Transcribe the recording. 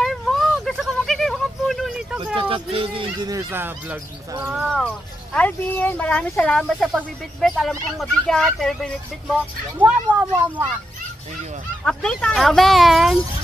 Mo! Gusto ko makita yung mga puno nito. Magchat-chat kayo si engineer sa vlog sa ano. Wow! Alvin, maraming salamat sa pagbibitbit. Alam kong mabigat, pero binitbit mo. Mua, mua, mua, mua. Thank you, ma'am. Update tayo. Alvin!